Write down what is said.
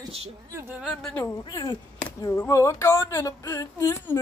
You walk out in a big.